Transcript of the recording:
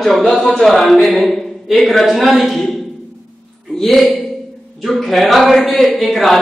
1494 में एक रचना लिखी। ये जो खैरागढ़ के एक राजा।